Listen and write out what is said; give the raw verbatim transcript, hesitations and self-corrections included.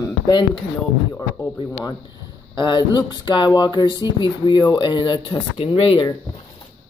Ben Kenobi or Obi-Wan, uh, Luke Skywalker, C P three O, and a Tusken Raider.